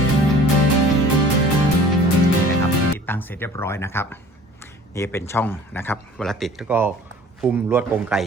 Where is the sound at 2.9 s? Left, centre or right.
Centre.